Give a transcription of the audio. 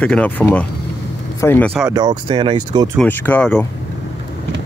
Picking up from a famous hot dog stand I used to go to in Chicago.